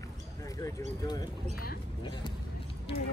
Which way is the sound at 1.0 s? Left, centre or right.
Centre.